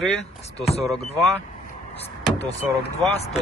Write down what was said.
142, 142,